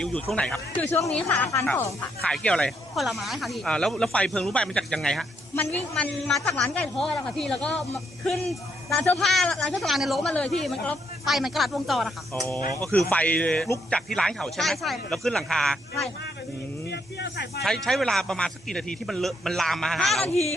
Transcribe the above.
อยู่ช่วงไหนครับ อยู่ช่วงนี้ค่ะอาคาร2ค่ะ ขายเกี่ยวอะไร ผลไม้ค่ะพี่ แล้วไฟเพลิงลุกไหม้มันจากยังไงฮะ มันวิ่งมันมาจากร้านไก่ทอดแล้วค่ะพี่แล้วก็ขึ้นร้านเสื้อผ้าร้านเครื่องสำอางในโลมาเลยพี่มันก็ไฟมันกระลัดวงจรอะค่ะ อ๋อ ก็คือไฟลุกจากที่ร้านเขาใช่ไหม ใช่ค่ะ แล้วขึ้นหลังคา ใช่ค่ะ ใช้เวลาประมาณสักกี่นาทีที่มันเลอะมันลามมาหาเรา 5 นาที.